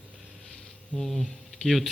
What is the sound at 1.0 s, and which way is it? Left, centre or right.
Speech, centre.